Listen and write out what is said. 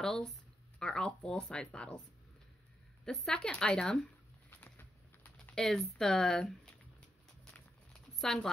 Bottles are all full-size bottles. The second item is the sunglasses.